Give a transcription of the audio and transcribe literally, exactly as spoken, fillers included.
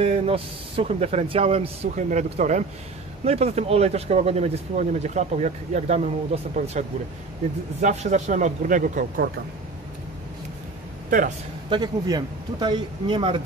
No, z suchym dyferencjałem, z suchym reduktorem. No i poza tym olej troszkę łagodnie będzie spływał, nie będzie chlapał, jak, jak damy mu dostęp powietrza od góry. Więc zawsze zaczynamy od górnego korka. Teraz, tak jak mówiłem, tutaj nie ma.